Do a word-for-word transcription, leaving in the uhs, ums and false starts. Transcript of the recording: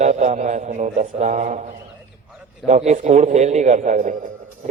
تاں میں تہانوں دسدا، کیونکہ سکول فیل نہیں کر سکدے۔